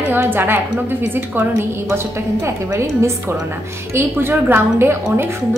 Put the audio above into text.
আর যারা এখনো অব্দি ভিজিট করোনি, এই বছরটা কিন্তু একেবারেই মিস করো না। এই পুজোর গ্রাউন্ডে অনেক সুন্দর।